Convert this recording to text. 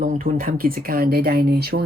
ลงทุนทำกิจการใด ๆ ในช่วง